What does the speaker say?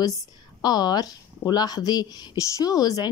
Are، ولاحظي ال shoes.